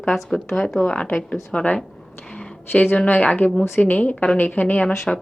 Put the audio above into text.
কাজ করতে হয়, তো আটা একটু ছড়ায়, সেই জন্য আগে মুছে নেই, কারণ এখানেই আমার সব।